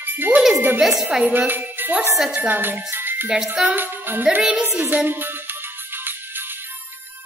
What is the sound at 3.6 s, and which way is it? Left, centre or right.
Music, right.